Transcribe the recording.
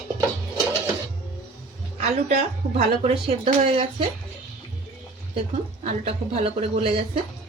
আলুটা খুব ভালো করে সেদ্ধ হয়ে গেছে। দেখুন আলুটা খুব ভালো করে গলে গেছে।